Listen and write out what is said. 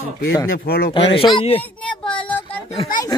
પેજને ફોલો કરે. 300 ઈ. ફોલો કરજો.